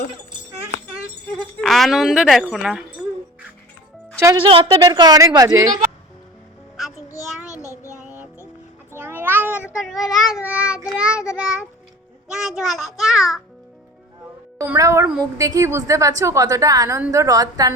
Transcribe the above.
আনন্দ দেখো না। চল চল চল, রথটা বের কর, অনেক বাজে। আজকে আমি রেডি হয়ে গেছি। আজকে আমি রাত বের করবো, রাত রাত রাত রাত। যাও। তোমরা ওর মুখ দেখেই বুঝতে পারছো কতটা আনন্দ রথ টান।